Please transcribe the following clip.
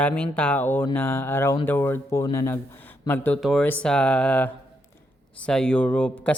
Maraming tao na around the world po na magtutour sa Europe.